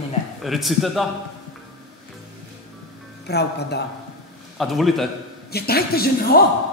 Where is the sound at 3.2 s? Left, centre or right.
Left.